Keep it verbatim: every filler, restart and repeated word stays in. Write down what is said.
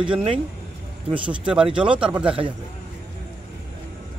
প্রয়োজন নেই, তুমি সুস্থ হয়ে বাড়ি চলো, তারপর দেখা যাবে।